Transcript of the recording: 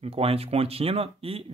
em corrente contínua e